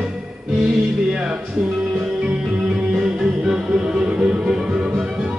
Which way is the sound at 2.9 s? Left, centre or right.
Centre.